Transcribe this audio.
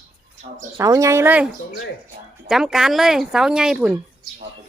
เสาใหญ่เลย จำการเลย เสาใหญ่พุ่น